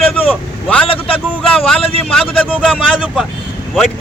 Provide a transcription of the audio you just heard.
లేదు. వాళ్ళకు తక్కువగా వాళ్ళది, మాకు తక్కువగా మాది.